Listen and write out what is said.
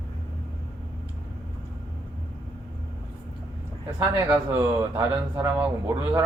산에 가서 다른 사람하고 모르는 사람.